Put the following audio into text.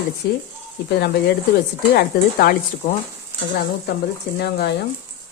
இப்போ நம்ம இதை எடுத்து வச்சுட்டு அடுத்தது தாளிச்சிருக்கோம். அதுக்கு நான் 150 சின்ன வெங்காயம்,